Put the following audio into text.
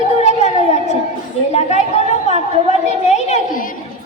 দূরে কেন যাচ্ছেন? এলাকায় কোনো পাত্রপাত্রী নেই নাকি?